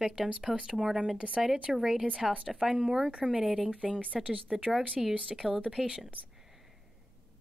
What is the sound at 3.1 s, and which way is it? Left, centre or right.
Speech, right.